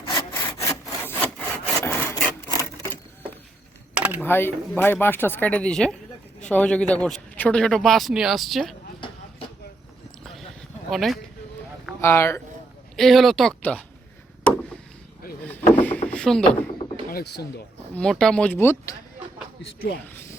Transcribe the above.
ভাই ভাই বাঁশ টাস কেটে দিয়েছে, সহযোগিতা করছে। ছোট ছোট বাঁশ নিয়ে আসছে অনেক। আর এই হলো তক্তা, সুন্দর, অনেক সুন্দর, মোটা মজবুত, স্ট্রং।